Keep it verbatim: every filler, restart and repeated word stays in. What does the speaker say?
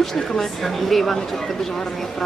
Наушниками Андрія Івановича така дуже гарна є фраза.